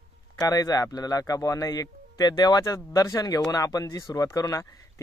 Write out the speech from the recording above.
करायचं आहे आपल्याला का बुवा नाही, एक त्या देवाचं दर्शन घेऊन आपण जी सुरुवात करू ना.